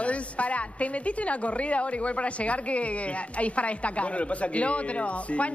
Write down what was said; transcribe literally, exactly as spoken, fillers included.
Pará, te metiste una corrida ahora igual para llegar que, que ahí es para destacar. Bueno, lo que pasa que Lo otro, sí. Juan.